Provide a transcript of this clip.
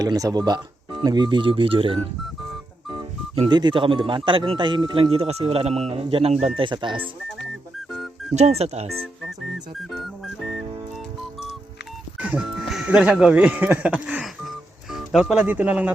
Lalo na sa baba. Nagbibideo-video rin. Hindi, dito kami dumaan. Talagang tahimik lang dito kasi wala namang ano, diyan ang bantay sa taas. Diyan sa taas. Baka sabihin sa atin, baka mawala. Ito na siyang gabi. Dapat pala dito na lang.